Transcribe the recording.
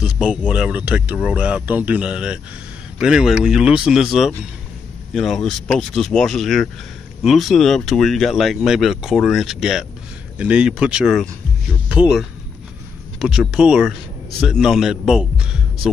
This bolt, whatever, to take the rotor out. Don't do none of that. But anyway, when you loosen this up, you know, it's supposed to, this washers here, loosen it up to where you got like maybe a quarter inch gap, and then you put your puller sitting on that bolt. So